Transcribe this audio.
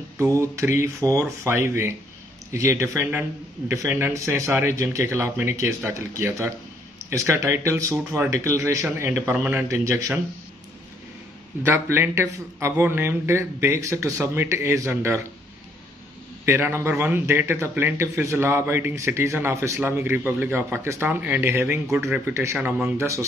2, 3, 4, 5 है। ये डिफेंडेंट्स हैं सारे जिनके खिलाफ मैंने केस दाखिल किया था। इसका title suit for declaration and permanent injunction. The plaintiff above named begs to submit as under. Para number 1, that the plaintiff is a law-abiding citizen of Islamic Republic of Pakistan and having good reputation among the society.